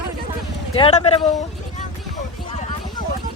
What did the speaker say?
ഏടം വരെ പോവും?